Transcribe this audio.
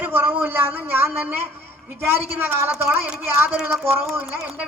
കുറവുമില്ല എന്ന് ഞാൻ തന്നെ വിചാരിക്കുന്ന കാലത്തോളം എനിക്ക് യാതൊരുവിധ കുറവുമില്ല. എന്റെ.